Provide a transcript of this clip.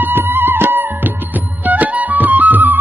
(no speech)